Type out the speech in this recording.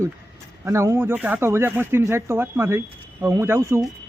અને હું જો કે આ તો મજાક મસ્તીની સાઈડ તો વાતમાં થઈ. હવે હું જાઉં છું.